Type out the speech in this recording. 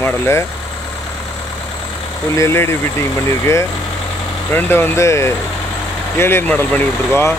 Model full LED fitting பண்ணியிருக்கு. ரெண்டு வந்து ஏலியன் மாடல் பண்ணி கொடுத்துருக்கோம்.